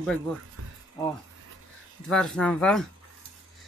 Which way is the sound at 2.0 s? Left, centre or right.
Centre.